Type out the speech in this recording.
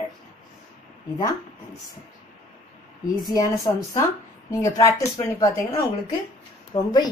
இதான் ஆன்சர். ஈஸியான சம்ஸ் தான். நீங்கள் ப்ராக்டிஸ் பண்ணி பார்த்தீங்கன்னா உங்களுக்கு ரொம்ப.